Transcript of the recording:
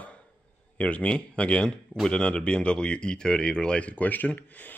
Here's me again with another BMW E30 related question.